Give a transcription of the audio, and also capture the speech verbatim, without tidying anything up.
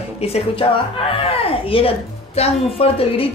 Y se escuchaba ¡ah! Y era tan fuerte el grito.